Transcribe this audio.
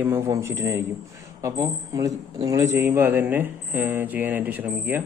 Form ഷീറ്റിനായിരിക്കും. അപ്പോൾ നിങ്ങൾ ചെയ്യുമ്പോൾ അത് തന്നെ ചെയ്യാനായിട്ട് ശ്രമിക്കുക.